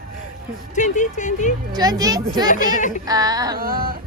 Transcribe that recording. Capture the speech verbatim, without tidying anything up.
Twenty, twenty. Twenty, twenty. Ah.